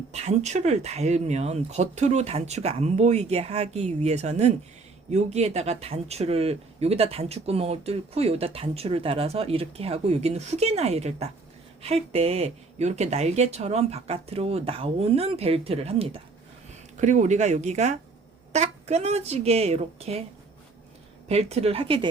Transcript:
단추를 달면 겉으로 단추가 안 보이게 하기 위해서는 여기에다가 단추를, 여기다 단추 구멍을 뚫고 여기다 단추를 달아서 이렇게 하고, 여기는 후계나이를 딱 할 때 이렇게 날개처럼 바깥으로 나오는 벨트를 합니다. 그리고 우리가 여기가 딱 끊어지게 이렇게 벨트를 하게 되면.